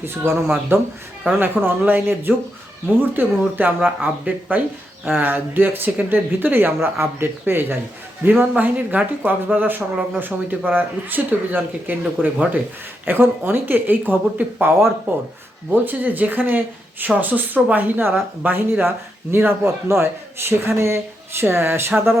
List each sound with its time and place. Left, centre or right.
0.0 s a man's voice: right
1.2 s a man's voice: right